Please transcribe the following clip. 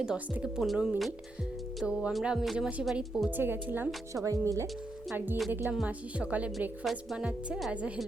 10 থেকে 15 মিনিট। তো আমরা মেজো মাসির বাড়ি পৌঁছে গেছিলাম সবাই মিলে। আর গিয়ে দেখলাম মাসি সকালে ব্রেকফাস্ট বানাচ্ছে অ্যাজ এ।